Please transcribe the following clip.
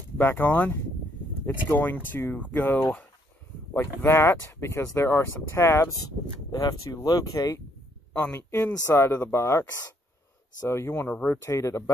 Back on, it's going to go like that because there are some tabs that have to locate on the inside of the box. So you want to rotate it about.